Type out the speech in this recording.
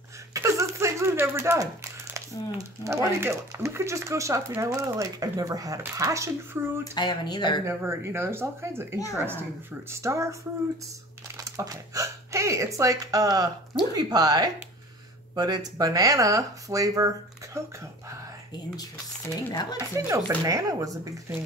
Because it's things we've never done. I want to get, we could just go shopping. I want to, like, I've never had a passion fruit. I haven't either. I've never, you know, there's all kinds of interesting fruit. Star fruits. Okay. Hey, it's like a whoopie pie, but it's banana flavor cocoa pie. Interesting. That looks I didn't know banana was a big thing.